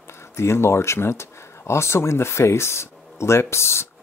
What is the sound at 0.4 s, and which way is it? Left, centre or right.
Speech, left.